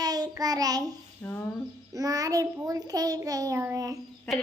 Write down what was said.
કરાય. મારી ભૂલ થઈ ગઈ હવે.